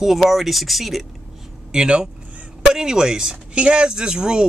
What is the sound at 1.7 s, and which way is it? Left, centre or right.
Speech, centre.